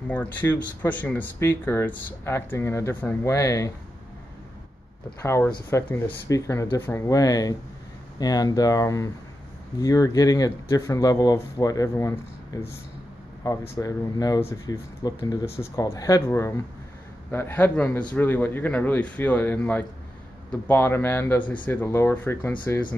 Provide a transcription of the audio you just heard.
More tubes pushing the speaker, it's acting in a different way. The power is affecting the speaker in a different way, and you're getting a different level of what everyone is, obviously everyone knows if you've looked into this, is called headroom. That headroom is really what you're going to really feel it in, like the bottom end, as they say, the lower frequencies.